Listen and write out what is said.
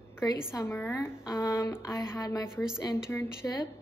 Great summer. I had my first internship.